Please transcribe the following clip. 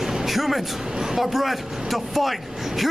Humans are bred to fight.